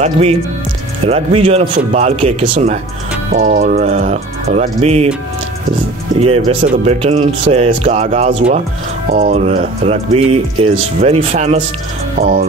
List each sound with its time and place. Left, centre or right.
0.0 s speech: right
6.1 s speech: right
12.2 s speech: right